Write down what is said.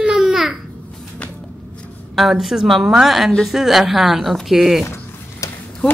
Mama. This is Mama and this is Arhan. Okay. Who